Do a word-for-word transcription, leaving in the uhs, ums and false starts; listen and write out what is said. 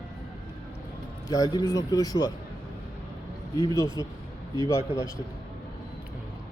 Geldiğimiz noktada şu var. İyi bir dostluk, iyi bir arkadaşlık.